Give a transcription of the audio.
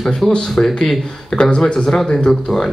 Філософа, яка називається «Зрада інтелектуалів».